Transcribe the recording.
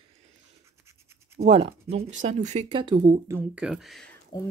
Voilà, donc ça nous fait 4 euros. Donc on